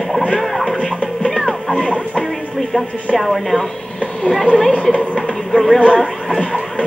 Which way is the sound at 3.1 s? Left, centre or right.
Centre.